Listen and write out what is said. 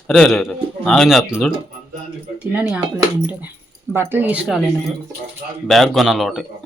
అరే అరే అరే, నాగం చేస్తుంది చూడు. తినని ఆపలే ఉంటుంది. బట్టలు తీసుకురాలే నువ్వు. బ్యాగ్ కొనాలి ఒకటి.